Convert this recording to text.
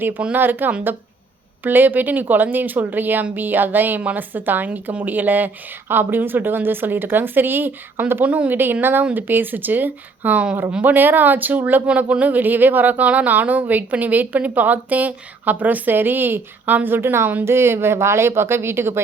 பொண்ணாக இருக்குது, அந்த பிள்ளைய போய்ட்டு நீ குழந்தைன்னு சொல்கிறியே அம்பி, அதுதான் என் மனசு தாங்கிக்க முடியலை அப்படின்னு சொல்லிட்டு வந்து சொல்லிட்டு இருக்கிறாங்க. சரி, அந்த பொண்ணு உங்ககிட்ட என்ன தான் வந்து பேசுச்சு? ரொம்ப நேரம் ஆச்சு, உள்ளே போன பொண்ணு வெளியவே வர காணோம். நானும் வெயிட் பண்ணி வெயிட் பண்ணி பார்த்தேன். அப்புறம் சரி அப்படின்னு சொல்லிட்டு நான் வந்து வேலையை பார்க்க வீட்டுக்கு போய்.